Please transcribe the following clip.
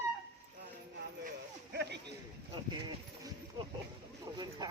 โอเค ขอบคุณครับ